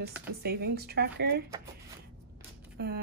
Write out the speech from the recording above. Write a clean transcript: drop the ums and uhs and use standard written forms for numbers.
Just the savings tracker.